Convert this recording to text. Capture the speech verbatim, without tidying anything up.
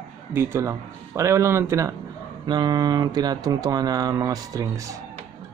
Dito lang. Pareho lang ng, tina ng tinatungtungan na mga strings.